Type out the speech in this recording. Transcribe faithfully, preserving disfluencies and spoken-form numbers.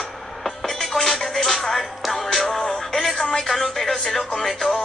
Este coño te hace bajar down low. Él es jamaicano, pero se lo come todo.